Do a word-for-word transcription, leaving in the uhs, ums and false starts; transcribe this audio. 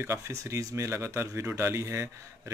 काफ़ी सीरीज़ में लगातार वीडियो डाली है।